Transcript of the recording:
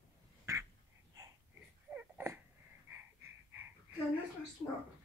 За, энэс гарсан уу?